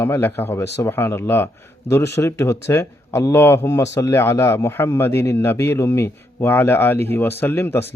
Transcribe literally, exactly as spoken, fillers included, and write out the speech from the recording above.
লেখা হবে। সুবহানাল্লাহ। দরুদ শরীফটি হচ্ছে আল্লাহুম্মা সাল্লি আলা মুহাম্মাদিন নাবিয়িল উম্মি ওয়া আলা আলিহি ওয়াসাল্লিম তাসলিমা।